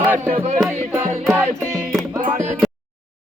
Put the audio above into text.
बरी करण्याची.